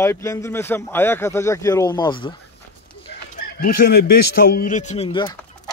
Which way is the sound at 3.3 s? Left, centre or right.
Left.